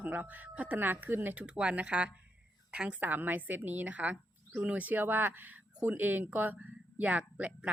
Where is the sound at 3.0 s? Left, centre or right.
Right.